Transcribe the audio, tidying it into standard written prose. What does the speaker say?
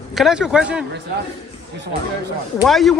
Can I ask you a question? Why you